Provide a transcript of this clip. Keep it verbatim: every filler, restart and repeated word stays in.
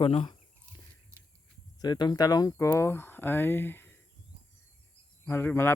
No? So itong talong ko ay malapit.